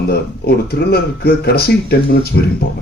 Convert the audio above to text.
அந்த ஒரு த்ரில்லருக்கு கடைசி 10 minutes very important.